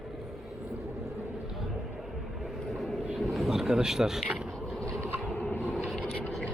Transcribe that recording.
Arkadaşlar.